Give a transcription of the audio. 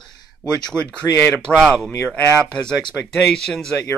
which would create a problem. Your app has expectations that your